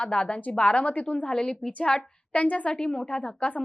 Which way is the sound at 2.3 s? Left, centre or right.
Left.